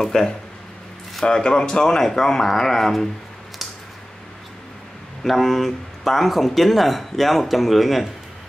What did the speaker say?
Ok. Rồi cái bấm số này có mã là 5809 ha, giá 150.000.